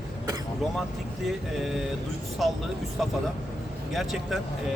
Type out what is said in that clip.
Romantikliği, duygusallığı üst safhada. Gerçekten.